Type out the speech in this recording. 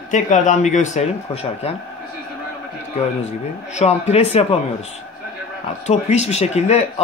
Tekrardan bir gösterelim koşarken. Gördüğünüz gibi. Şu an pres yapamıyoruz. Yani topu hiçbir şekilde.